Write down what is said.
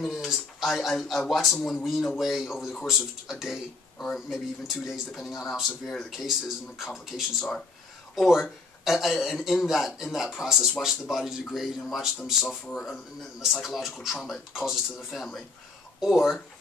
Is I watch someone wean away over the course of a day or maybe even 2 days, depending on how severe the case is and the complications are. Or, and in that process, watch the body degrade and watch them suffer and the psychological trauma it causes to their family. Or